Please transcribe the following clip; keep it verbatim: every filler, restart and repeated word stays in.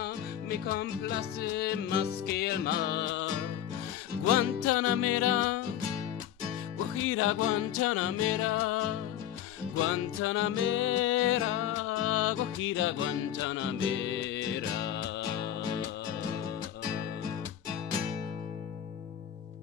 Me complace más que el mar. Guantanamera, Guajira, Guantanamera, Guantanamera, Guajira, Guantanamera.